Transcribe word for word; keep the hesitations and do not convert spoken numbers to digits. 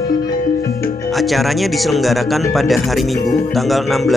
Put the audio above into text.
Acaranya diselenggarakan pada hari Minggu, tanggal enam belas.